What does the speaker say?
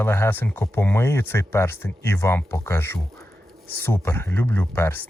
Легесенько помию цей перстень і вам покажу. Супер, люблю перстень.